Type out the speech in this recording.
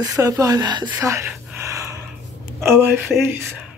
Slept on that side of my face.